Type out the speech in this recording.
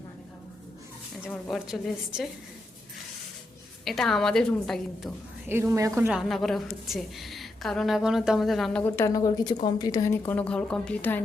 আজ আমার বর চলে এসছে। এটা আমাদের রুমটা, কিন্তু এই রুমে এখন রান্না করা হচ্ছে, কারণ এখনও তো আমাদের রান্নাঘর টান্নাঘর কিছু কমপ্লিট হয়নি, কোনো ঘর কমপ্লিট হয়নি।